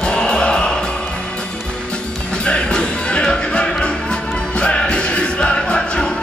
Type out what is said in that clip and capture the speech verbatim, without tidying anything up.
Nel blu, negli occhi tuoi blu, felici di stare qua giù.